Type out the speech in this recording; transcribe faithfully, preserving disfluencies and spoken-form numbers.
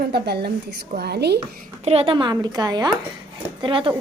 అంత బెల్లం తీసుకోవాలి. తర్వాత మామిడికాయ, తర్వాత.